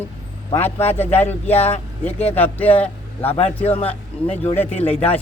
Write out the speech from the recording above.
5-5 હજાર રૂપિયા એક એક હપ્તે લાભાર્થીઓને જોડેથી લીધા છે.